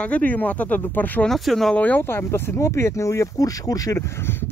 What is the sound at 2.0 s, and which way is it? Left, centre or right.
Speech, left.